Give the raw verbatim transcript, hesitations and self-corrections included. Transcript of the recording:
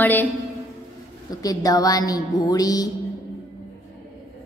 મળે? તો કે દવાની ગોળી.